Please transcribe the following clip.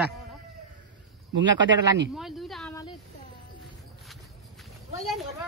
भुङ्गा कतिवटा लाने? मैले दुईटा आमाले।